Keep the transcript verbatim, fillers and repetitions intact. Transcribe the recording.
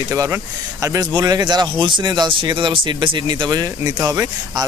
নিতে পারবেন। আর বেশ বলে রাখে, যারা হোলসেল নেবে তাদের সেক্ষেত্রে তারপর set by set নিতে হবে নিতে হবে। আর।